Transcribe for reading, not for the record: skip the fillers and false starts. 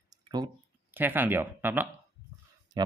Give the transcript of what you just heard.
ลกแค่ข้างเดียวครับเนาะ